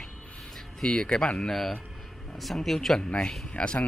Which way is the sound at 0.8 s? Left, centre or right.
Centre.